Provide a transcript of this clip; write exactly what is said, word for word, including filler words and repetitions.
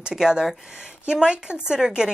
Together. You might consider getting